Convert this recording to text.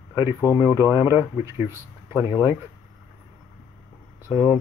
84mm diameter, which gives plenty of length. So I'm